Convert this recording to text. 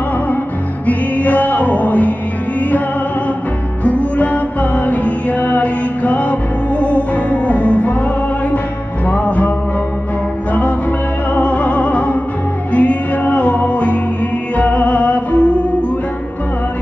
I aʻo ʻia, pūlama ʻia i ka puʻuwai. Mahalo no nā mea i aʻo ʻia, pūlama.